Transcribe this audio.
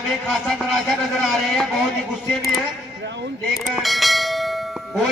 खासा नाराजा नजर आ रहे हैं, बहुत ही गुस्से में है, लेकिन।